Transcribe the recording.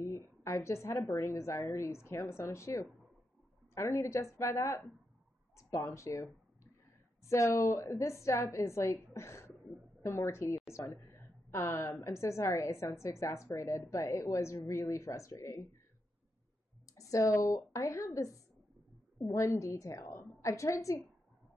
I've just had a burning desire to use canvas on a shoe. I don't need to justify that. It's bomb shoe. So this step is like the more tedious one. I'm so sorry I sound so exasperated, but it was really frustrating. So I have this one detail. I've tried to